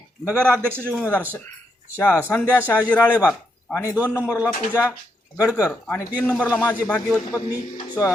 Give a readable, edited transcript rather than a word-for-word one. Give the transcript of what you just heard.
नगराध्यक्षाचे उमेदवार संध्या शहाजी राळेभात आणि 2 नंबरला पूजा गडकर आणि 3 नंबरला माझी भाग्यवती पत्नी.